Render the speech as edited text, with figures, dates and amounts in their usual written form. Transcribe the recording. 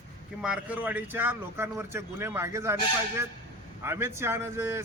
की मारकडवाडीच्या लोकांवरचे गुन्हे मागे झाले पाहिजेत. अमित शहानं जे